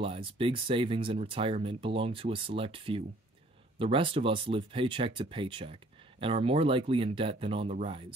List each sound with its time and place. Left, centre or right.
0.0 s speech: centre